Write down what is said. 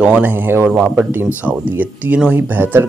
है और वहां पर टीम सऊदी है। तीनों ही बेहतर।